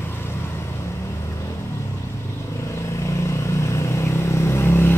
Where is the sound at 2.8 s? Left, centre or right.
Left.